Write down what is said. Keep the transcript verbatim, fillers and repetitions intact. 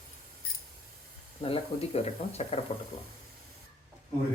நல்லா கொதிக்க வரட்டும், சர்க்கரை போட்டுக்கலாம்.